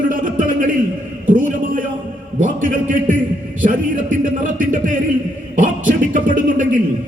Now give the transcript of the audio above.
അകത്തളങ്ങളിൽ ക്രൂരമായ വാക്കുകൾ കേട്ട് ശരീരത്തിന്റെ നിറത്തിന്റെ പേരിൽ ആക്ഷേപിക്കപ്പെടുന്നുണ്ടെങ്കിൽ.